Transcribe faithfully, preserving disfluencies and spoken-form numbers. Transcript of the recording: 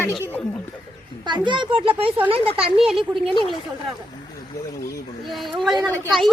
பஞ்சாயத்து போர்ட்ல போய் சொன்னா இந்த தண்ணி அள்ளி குடிங்கன்னு எங்களுக்கு சொல்றாங்க. உங்களை நாங்க கை.